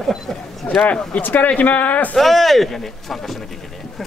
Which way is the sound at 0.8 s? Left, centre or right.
Left.